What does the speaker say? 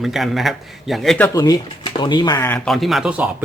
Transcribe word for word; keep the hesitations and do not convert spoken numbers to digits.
เหมือนกันนะครับ อย่างไอ้เจ้าตัวนี้ตัวนี้มาตอนที่มาทดสอบ